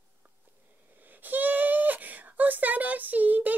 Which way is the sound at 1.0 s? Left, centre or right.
Right.